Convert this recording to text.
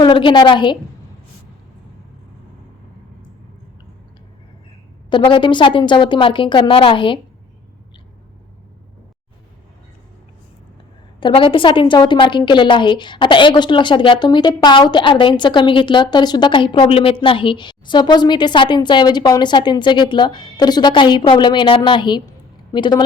Shoulder घेणार आहे. तर बघा, इथे मी 7 इंचावरती मार्किंग करणार आहे. तर बघा, इथे 7 इंचावरती मार्किंग केलेलं आहे. आता एक गोष्ट लक्षात घ्या, तुम्ही ते पाव ते अर्धा इंच कमी घेतलं तरी सुद्धा काही प्रॉब्लेम येत नाही. सपोज मी ते 7 इंचाऐवजी 6.75 इंच घेतलं तरी सुद्धा काही प्रॉब्लेम येणार नाही. मी ते तुम्हाला